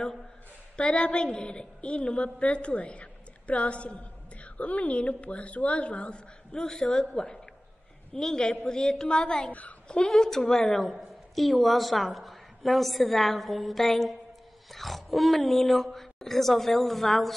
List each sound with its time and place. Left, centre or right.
0.7 s a woman's voice: left
9.5 s a woman's voice: left
9.8 s a woman's voice: left
10.6 s a woman's voice: centre